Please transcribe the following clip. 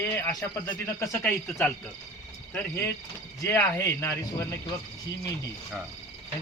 हे अशा पद्धतीनं कसं काय इथं चालतं? तर हे जे आहे नारी सुवर्ण किंवा ही मेंढी.